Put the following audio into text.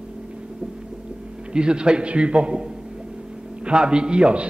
Disse tre typer har vi i os.